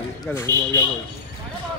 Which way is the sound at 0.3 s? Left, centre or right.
Centre.